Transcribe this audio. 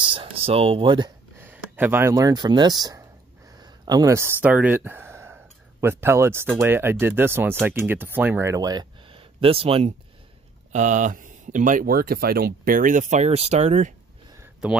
So what have I learned from this? I'm going to start it with pellets the way I did this one so I can get the flame right away. This one, it might work if I don't bury the fire starter. The one